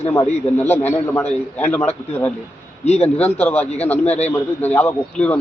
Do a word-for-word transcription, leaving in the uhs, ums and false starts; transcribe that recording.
ಮಾಡಿ ಇದನ್ನೆಲ್ಲ ಮ್ಯಾನೇಜ್ ಮಾಡಿ ಹ್ಯಾಂಡಲ್ ಮಾಡಕ್ಕೆ ಬಿಟ್ಟಿದ್ದಾರೆ ಅಲ್ಲಿ. ಈಗ ನಿರಂತರವಾಗಿ ಈಗ ನನ್ನ ಮೇಲೆ ಏನು ಮಾಡಿದ್ರು, ನಾನು ಯಾವಾಗ ಒಕ್ಕಲಿರೋ.